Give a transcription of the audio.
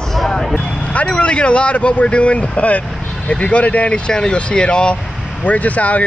I didn't really get a lot of what we're doing, but if you go to Danny's channel, you'll see it all. We're just out here.